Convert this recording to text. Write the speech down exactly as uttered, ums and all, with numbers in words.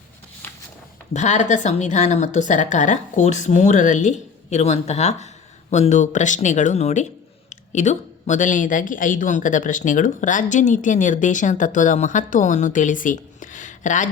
ಭಾರತ ಸಂವಿಧಾನ ಮತ್ತು ಸರಕಾರ ಕೋರ್ಸ್ ಮೂರರಲ್ಲಿ ಇರುವಂತಹ ಒಂದು ಪ್ರಶ್ನೆಗಳು ನೋಡಿ. ಇದು ಮೊದಲನೆಯದಾಗಿ ಐದು ಅಂಕದ ಪ್ರಶ್ನೆಗಳು. ರಾಜ್ಯ ನೀತಿಯ ನಿರ್ದೇಶನ ತತ್ವದ ಮಹತ್ವವನ್ನು ತಿಳಿಸಿ. ರಾಜ್ಯ.